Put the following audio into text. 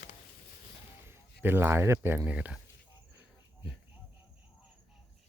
เป็นหลายเด้อแปลงนี่ก็ได้